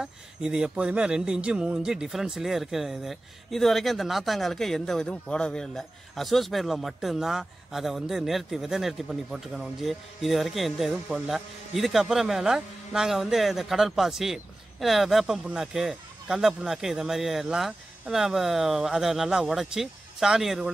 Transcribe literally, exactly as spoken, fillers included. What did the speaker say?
இது எப்போதுமே ரெண்டு இன்ச்சு மூணு இன்ச்சு டிஃப்ரென்ஸ்லேயே இருக்குது. இது இது வரைக்கும் இந்த நாத்தாங்காலுக்கு எந்த இதுவும் போடவே இல்லை. அசோஸ் பயிரில் மட்டும்தான் அதை வந்து நேர்த்தி விதை நேர்த்தி பண்ணி போட்டிருக்கணும் ஒழிஞ்சு இது வரைக்கும் எந்த இதுவும் போடல. இதுக்கப்புறமேல நாங்கள் வந்து இந்த கடல் பாசி, வேப்பம் புண்ணாக்கு, கடல புண்ணாக்கு இதை மாதிரி எல்லாம் நம்ம அதை நல்லா உடச்சி சாணி எருவில்.